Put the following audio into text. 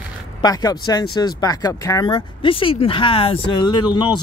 Backup sensors, backup camera. This even has a little nozzle.